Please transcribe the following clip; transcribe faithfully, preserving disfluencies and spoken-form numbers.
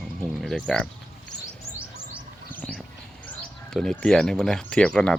หุ่งในรายการ นะครับ ตัวนี้เตี้ยนี่มันนะเทียบกับหน้า